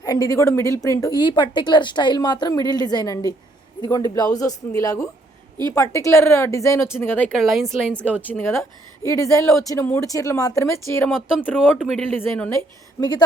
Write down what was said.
And ఇది కూడా middle print. ఈ పర్టికులర్ స్టైల్ మాత్రం మిడిల్ డిజైన్ అండి. ఇదిగోండి, బ్లౌజ్ వస్తుంది ఇలాగూ. ఈ పర్టికులర్ డిజైన్ వచ్చింది కదా, ఇక్కడ లైన్స్ లైన్స్గా వచ్చింది కదా, ఈ డిజైన్లో వచ్చిన మూడు చీరలు మాత్రమే చీర మొత్తం through out middle design ఉన్నాయి. మిగతా.